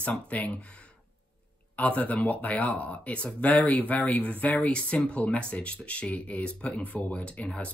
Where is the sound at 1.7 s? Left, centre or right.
Left.